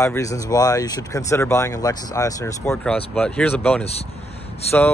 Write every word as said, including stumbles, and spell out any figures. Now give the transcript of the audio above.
Five reasons why you should consider buying a Lexus I S three hundred Sportcross, but here's a bonus. So